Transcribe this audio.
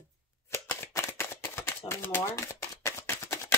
Tell me more.